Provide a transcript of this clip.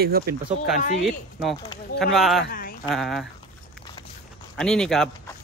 ເພື່ອເປັນປະສົບການຊີວິດເນາະ. ຄັນວ່າອັນນີ້ນີ້ກໍ